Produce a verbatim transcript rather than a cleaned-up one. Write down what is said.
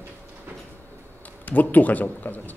Вот ту хотел показать.